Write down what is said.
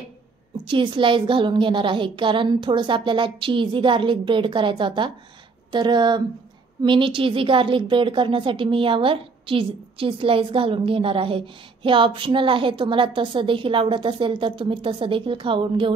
Cheese slice घालून घेणार आहे, कारण थोडंसं आपल्याला चीजी गार्लिक ब्रेड करायचा होता. तर मिनी चीजी गार्लिक ब्रेड करण्यासाठी मी यावर चीज स्लाइस घालून घेणार आहे. हे ऑप्शनल आहे, तुम्हाला तसं देखील आवडत असेल तर तुम्ही तसं देखील खाऊन घेऊ.